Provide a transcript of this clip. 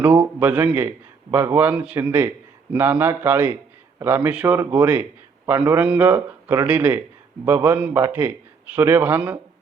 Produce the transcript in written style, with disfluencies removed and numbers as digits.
बजंगे, भगवान शिंदे, नाना काळे, रामेश्वर गोरे, पांडुरंग कर्डिले, बबन बाठे, सूर्यभान.